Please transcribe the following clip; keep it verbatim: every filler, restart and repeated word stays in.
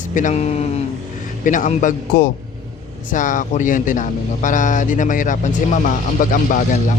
Pinang pinangambag ko sa kuryente namin, no? Para di na mahirapan si mama, ambag-ambagan lang.